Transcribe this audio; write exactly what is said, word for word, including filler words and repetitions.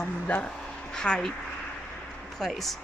The high place.